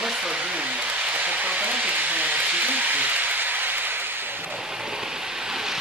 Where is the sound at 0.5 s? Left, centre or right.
Right.